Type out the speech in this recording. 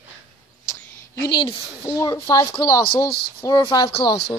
You need 4 or 5 colossals, 4 or 5 colossals.